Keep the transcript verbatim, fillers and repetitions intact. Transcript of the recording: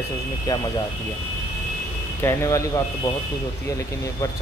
उसमें क्या मज़ा आती है। कहने वाली बात तो बहुत कुछ होती है, लेकिन एक बार।